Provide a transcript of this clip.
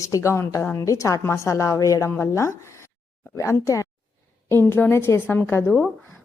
టేస్టీగా ఉంటుందండి చాట్ మసాలా వేయడం వల్ల. అంతే, ఇంట్లోనే చేసాం కదూ.